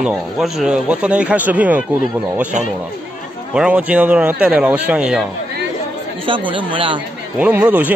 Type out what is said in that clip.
孬，我昨天一看视频，狗都不孬，我相中了。不然我今天早上带来了，我选一下。你选公的母的？公的母的都行。